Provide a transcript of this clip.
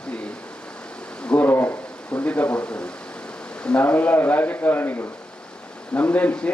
ಗೌರವ ಖಂಡಿತ ಕೊಡ್ತದೆ. ನಾವೆಲ್ಲ ರಾಜಕಾರಣಿಗಳು, ನಮ್ದೇನು.